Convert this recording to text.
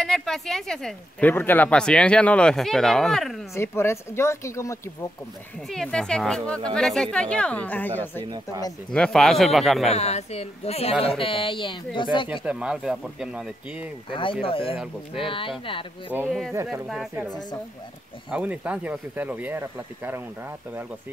Tener paciencia se desespera. Sí, porque la paciencia no lo desespera. Sí, mi amor. Sí, por eso. Yo es que yo me equivoco, hombre. Sí, usted se equivoca, pero aquí estoy yo. Ay, yo sé que tú me No es fácil, va, Carmelo. Fácil. Yo sé. Usted se siente mal, ¿verdad? Porque no anda aquí, usted no quiere hacer algo cerca. Ay, Darwin. O muy cerca, lo que así, ¿verdad? A una instancia, que usted lo viera, platicara un rato, ¿verdad? Algo así.